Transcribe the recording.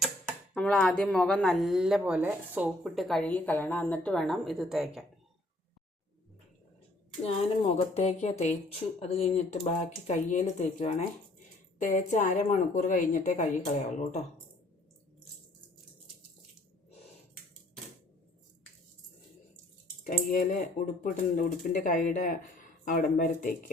നമ്മൾ ആദ്യം മുഖം നല്ല പോലെ സോപ്പിട്ട് കഴുകി കളയണം, എന്നിട്ട് വേണം ഇത് തേക്കാൻ. ഞാൻ മുഖത്തേക്ക് തേച്ചു, അത് കഴിഞ്ഞിട്ട് ബാക്കി കയ്യിൽ തേക്കുവാണേ. തേച്ച് അരമണിക്കൂർ കഴിഞ്ഞിട്ടേ കഴുകി കളയാവുള്ളൂ കേട്ടോ. കയ്യിൽ ഉടുപ്പിട്ടുണ്ട്, ഉടുപ്പിന്റെ കൈയുടെ അവിടം വരെ തേക്കുക.